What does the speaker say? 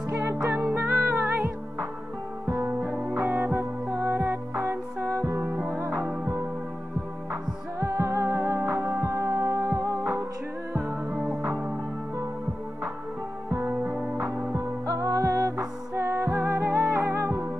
Can't deny. I never thought I'd find someone so true. All of a sudden.